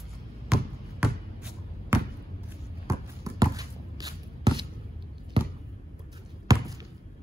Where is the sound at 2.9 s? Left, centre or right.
Centre.